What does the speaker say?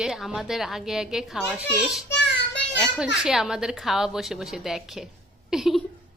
আমাদের আগে আগে খাওয়া শেষ, এখন সে আমাদের খাওয়া বসে বসে দেখে।